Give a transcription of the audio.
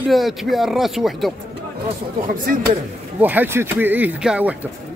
تبيع الراس وحده؟ الراس وحده 50 درهم. وحال تبيعيه كاع وحده؟